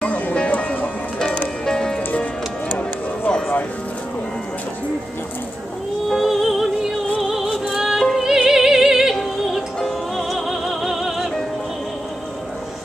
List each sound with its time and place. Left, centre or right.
0.0 s music: left
1.7 s music: centre
3.3 s music: centre
6.0 s music: centre